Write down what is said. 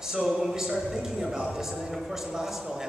So when we start thinking about this, and of course Alaska will